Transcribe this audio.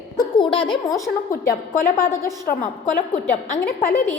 അത് കൂടാതെ മോഷണക്കുറ്റം, കൊലപാതക ശ്രമം, കൊലക്കുറ്റം, അങ്ങനെ പല.